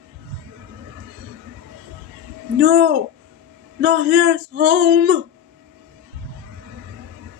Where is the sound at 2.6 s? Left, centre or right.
Right.